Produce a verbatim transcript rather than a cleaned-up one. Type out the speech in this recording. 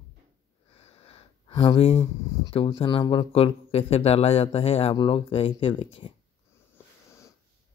अभी चौथा number coil को कैसे डाला जाता है आप लोग सही से देखें।